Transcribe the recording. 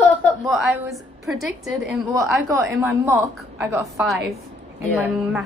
What I was predicted in what I got in my mock, I got a 5 in my